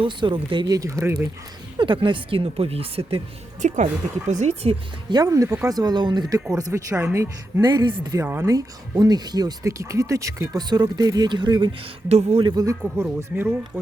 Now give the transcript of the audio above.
149 гривень. Ну так на стіну повісити. Цікаві такі позиції. Я вам не показувала у них декор звичайний, не різдвяний. У них є ось такі квіточки по 49 гривень, доволі великого розміру.